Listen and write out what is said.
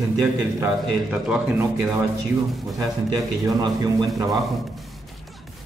Sentía que el tatuaje no quedaba chido, o sea, sentía que yo no hacía un buen trabajo.